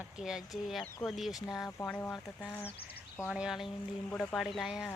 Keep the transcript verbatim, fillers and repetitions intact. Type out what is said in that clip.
કે આજે આખો દિવસના પાણી વાળતા હતા, પાણી વાળીને લીંબુડા પાડી લાયા.